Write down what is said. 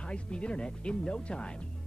High-speed internet in no time.